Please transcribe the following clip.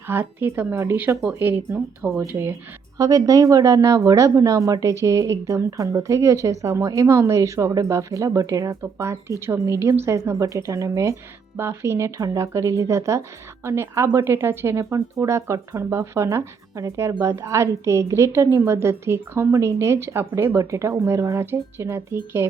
હાથથી તમે અડી શકો એ રીતનું થવો જોઈએ. હવે દહીં વડાના વડા બનાવવા માટે જે એકદમ ઠંડો થઈ ગયો છે સામો, એમાં ઉમેરીશું આપણે બાફેલા બટેટા. તો 5થી 6 મીડિયમ સાઇઝના બટેટાને મેં બાફીને ઠંડા કરી લીધા હતા અને આ બટેટા છે એને પણ થોડા કઠણ બાફવાના અને ત્યારબાદ આ રીતે ગ્રેટરની મદદથી ખમણીને જ આપણે બટેટા ઉમેરવાના છે, જેનાથી ક્યાંય